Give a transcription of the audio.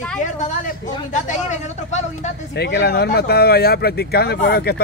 Izquierda, dale, o guindate ahí, ven el otro palo, guindate. Si Es que la Norma estaba allá practicando, por eso que está.